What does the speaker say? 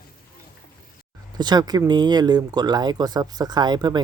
ถ้าชอบคลิปนี้อย่าลืมกดไลค์ กด Subscribe เพื่อเป็น